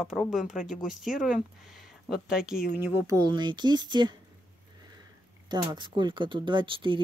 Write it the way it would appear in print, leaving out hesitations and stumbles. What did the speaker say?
Попробуем, продегустируем. Вот такие у него полные кисти. Так, сколько тут? 24.